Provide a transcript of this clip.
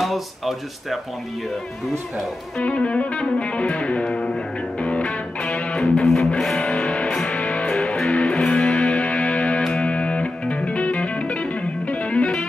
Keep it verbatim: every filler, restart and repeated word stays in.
Else, I'll just step on the uh, boost pedal.